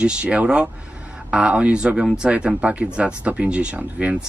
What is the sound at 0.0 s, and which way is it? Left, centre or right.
Speech, centre.